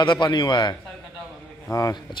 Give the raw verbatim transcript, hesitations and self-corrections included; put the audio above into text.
ज़्यादा पानी हुआ है। हाँ।